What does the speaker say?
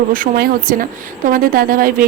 সময় হচ্ছে না। তোমাদের দাদাভাই।